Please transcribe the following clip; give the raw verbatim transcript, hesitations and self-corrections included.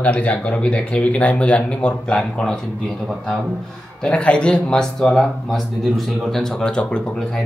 କାଲି ଜାଗର ବି ଦେଖେଇବି କି ନାହିଁ ମୁଁ ଜାଣିନି, ମୋର ପ୍ଲାନ୍ କ'ଣ ଅଛି ଦିଦି ସହିତ କଥା ହବୁ। ତ ଏଇନା ଖାଇଦିଏ ମସ୍ତ ବାଲା, ମସ୍ତ ଦିଦି ରୋଷେଇ କରୁଛନ୍ତି ସକାଳେ ଚକୁଳି ଫକୁଳି ଖାଇ।